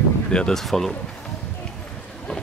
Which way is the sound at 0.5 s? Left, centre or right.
Centre.